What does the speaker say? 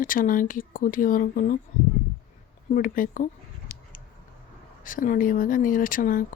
ಚೆನ್ನಾಗಿ ಕುದಿಯೋವರೆಗೂ ಬಿಡಬೇಕು. ಸೊ ನೋಡಿ, ಇವಾಗ ನೀರು ಚೆನ್ನಾಗಿ.